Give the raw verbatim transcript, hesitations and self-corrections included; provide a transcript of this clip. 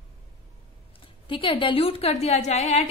ठीक है, डाइल्यूट कर दिया जाए एट।